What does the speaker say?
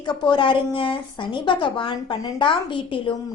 போறாருங்க. சனி பகவான் 12ஆம் வீட்டிலும்.